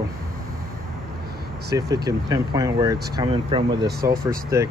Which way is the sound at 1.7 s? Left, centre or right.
Centre.